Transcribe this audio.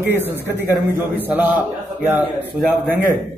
संस्कृति कर्मी जो भी सलाह या सुझाव देंगे।